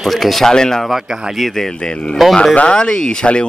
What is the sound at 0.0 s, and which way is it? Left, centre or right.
Speech, centre.